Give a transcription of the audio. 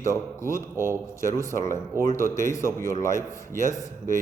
The good of Jerusalem all the days of your life. Yes, may